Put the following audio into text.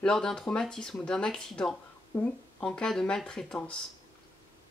lors d'un traumatisme ou d'un accident, ou en cas de maltraitance.